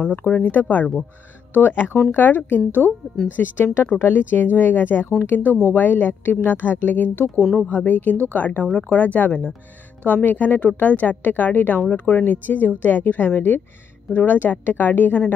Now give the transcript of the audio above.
Download করে নিতে পারবো। তো এখনকার কিন্তু সিস্টেমটা টোটালি চেঞ্জ হয়ে গেছে। এখন কিন্তু মোবাইল অ্যাক্টিভ না থাকলে কিন্তু কোনোভাবেই কিন্তু কার্ড ডাউনলোড করা যাবে না। তো আমি এখানে টোটাল 4টে কার্ডই ডাউনলোড করে নিচ্ছি, যেহেতু একই ফ্যামিলির টোটাল 4টে কার্ডই এখানে।